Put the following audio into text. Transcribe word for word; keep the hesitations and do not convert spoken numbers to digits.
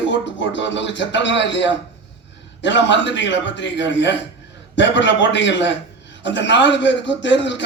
ஓட்டு போட்டு வந்தவங்க செத்தாங்களா இல்லையா? எல்லாம் மறந்துட்டீங்களா பத்திரிக்கைக்காரங்க? பேப்பரில் போட்டீங்கல்ல, அந்த நாலு பேருக்கும் தேர்தல்.